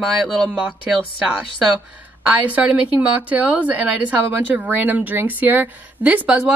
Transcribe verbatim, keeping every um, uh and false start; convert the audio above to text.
My little mocktail stash. So I started making mocktails and I just have a bunch of random drinks here. This Buzzwater